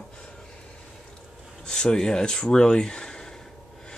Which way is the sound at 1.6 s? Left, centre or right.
Centre.